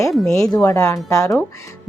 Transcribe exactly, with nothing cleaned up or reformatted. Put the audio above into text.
మేదు వడ అంటారు.